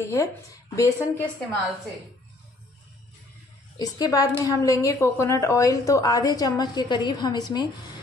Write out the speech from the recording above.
है बेसन के इस्तेमाल से। इसके बाद में हम लेंगे कोकोनट ऑयल। तो आधे चम्मच के करीब हम इसमें